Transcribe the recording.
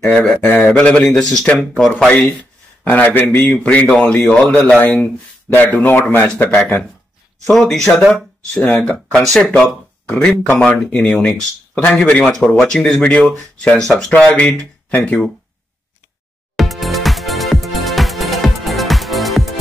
available in the system or file, and hyphen b print only all the line that do not match the pattern. So these are the concept of grep command in Unix. So thank you very much for watching this video. Share and subscribe it. Thank you.